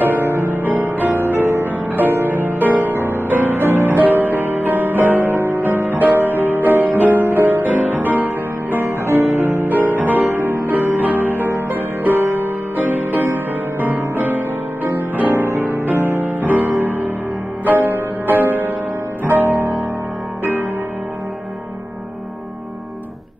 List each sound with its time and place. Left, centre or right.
0.0 s music: right
3.6 s music: right
3.9 s music: right
9.0 s music: right
15.3 s music: right